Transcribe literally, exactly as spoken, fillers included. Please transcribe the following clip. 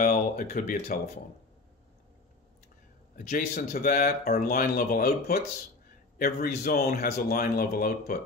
L, it could be a telephone. Adjacent to that are line level outputs. Every zone has a line level output.